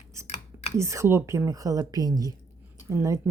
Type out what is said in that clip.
Із хлоп'ями халапеньї. Він навіть